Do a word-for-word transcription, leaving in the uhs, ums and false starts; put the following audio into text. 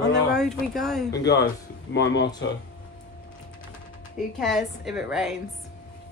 On the road we go. And guys, my motto. Who cares if it rains?